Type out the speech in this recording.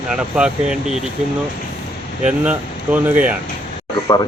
നടപ്പാക്കേണ്ടിയിരിക്കുന്നു എന്ന് തോന്നുകയാണ്. പറഞ്ഞു.